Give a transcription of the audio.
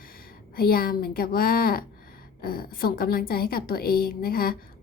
พยายามเหมือนกับว่า ส่งกำลังใจให้กับตัวเองนะคะ